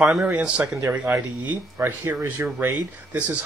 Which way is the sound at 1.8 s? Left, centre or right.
Right.